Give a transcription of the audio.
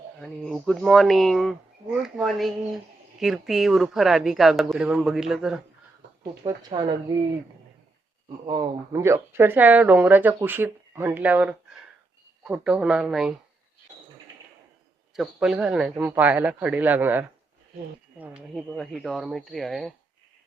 आणि good morning. Good morning. कीर्ती उर्फ राधिका. इकडे पण बघितलं तर खूपच छान, अगदी म्हणजे अक्षरशः डोंगराच्या कुशीत म्हटल्यावर खोटं होणार नाही. चप्पल घाल, नाही तर मग पायाला खडे लागणार. ही बघा, ही डॉर्मेटरी आहे.